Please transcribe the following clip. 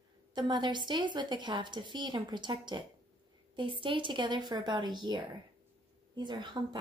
The mother stays with the calf to feed and protect it. They stay together for about a year. These are humpback.